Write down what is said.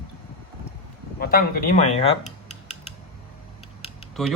มาตั้งตัวนี้ใหม่ครับ